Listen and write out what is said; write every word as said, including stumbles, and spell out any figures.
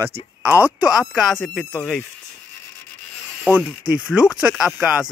Was die Autoabgase betrifft und die Flugzeugabgase,